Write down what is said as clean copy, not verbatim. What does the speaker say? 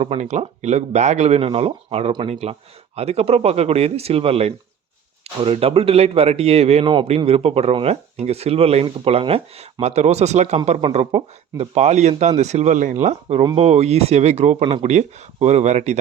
பண்ணிக்கலாம். இல்லை பேக்கில் வேணும்னாலும் ஆர்டர் பண்ணிக்கலாம். அதுக்கப்புறம் பார்க்கக்கூடியது சில்வர் லைன். ஒரு டபுள் டிலைட் வெரைட்டியே வேணும் அப்படின்னு விருப்பப்படுறவங்க நீங்கள் சில்வர் லைனுக்கு போகலாங்க. மற்ற ரோசஸ்லாம் கம்பேர் பண்ணுறப்போ இந்த பாலியந்தான் அந்த சில்வர் லைன்லாம் ரொம்ப ஈஸியாகவே க்ரோ பண்ணக்கூடிய ஒரு வெரைட்டி.